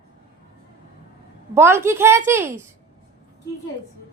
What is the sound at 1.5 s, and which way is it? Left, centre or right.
A woman's voice, centre.